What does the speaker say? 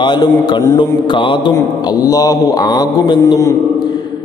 കാലും കണ്ണും കാതും അള്ളാഹു ആകുമെന്നും.